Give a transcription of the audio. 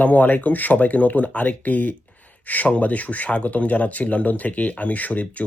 আসসালামু আলাইকুম, সবাইকে নতুন আরেকটি সংবাদে সুস্বাগতম জানাচ্ছি লন্ডন থেকে। আমি শরীফ।